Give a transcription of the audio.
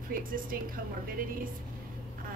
Pre-existing comorbidities.